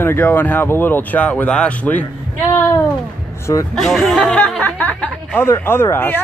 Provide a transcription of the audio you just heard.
Gonna go and have a little chat with Ashley. No. So no, other Ashley.